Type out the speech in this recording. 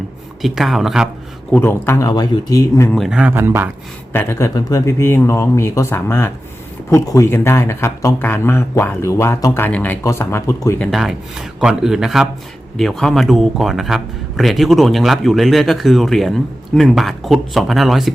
ที่ 9 นะครับครูโด่งตั้งเอาไว้อยู่ที่ 15,000 บาท แต่ถ้าเกิดเพื่อนๆพี่ๆน้องๆมีก็สามารถพูดคุยกันได้นะครับ ต้องการมากกว่าหรือว่าต้องการยังไงก็สามารถพูดคุยกันได้ ก่อนอื่นนะครับ เดี๋ยวเข้ามาดูก่อนนะครับ เหรียญที่ครูโด่งยังรับอยู่เรื่อยๆ ก็คือเหรียญ1 บาทครุฑ